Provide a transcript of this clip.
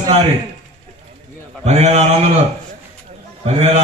10,600, 10,000.